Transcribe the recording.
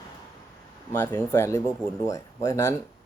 มาถึงแฟนลิเวอร์พูลด้วย เพราะฉะนั้น